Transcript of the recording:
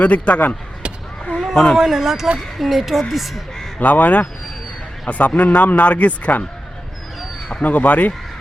এদিক তাকান। কোনো লাভ হয় না, লাখ লাখ নেটওয়ার্ক দিছি। লাভ হয় না? আচ্ছা, আপনার নাম নার্গিস খান, আপনাকে বাড়ি?